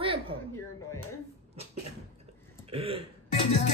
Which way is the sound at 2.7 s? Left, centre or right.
Centre.